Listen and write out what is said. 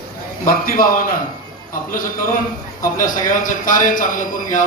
भक्तिभावानं आपलंसं करून आपल्या सगळ्यांचं कार्य चांगलं करून घ्यावं.